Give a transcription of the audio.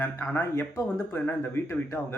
ஆனா எப்ப வந்து பார்த்தீங்கன்னா இந்த வீட்டை விட்டு அவங்க